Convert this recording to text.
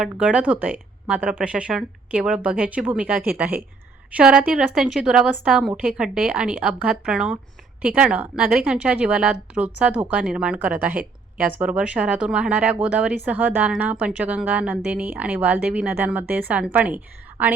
गडद होतंय, मात्र प्रशासन केवळ बघ्याची भूमिका घेत आहे. शहरातील रस्त्यांची दुरावस्था, मोठे खड्डे आणि अपघात प्रवण ठिकाणं नागरिकांच्या जीवाला रोजचा धोका निर्माण करत आहेत. याचबरोबर शहरातून वाहणाऱ्या गोदावरीसह दारणा, पंचगंगा, नंदिनी आणि वालदेवी नद्यांमध्ये सांडपाणी आणि